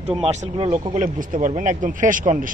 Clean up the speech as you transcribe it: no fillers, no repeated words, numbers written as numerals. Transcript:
একটু মার্সেলগুলো লক্ষ্য করলে বুঝতে পারবেন একদম ফ্রেশ কন্ডিশন।